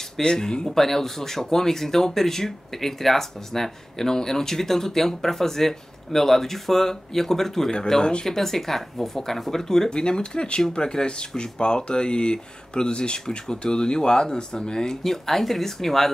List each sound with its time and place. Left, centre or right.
0.2 s speech: centre
0.7 s speech: centre
15.0 s speech: centre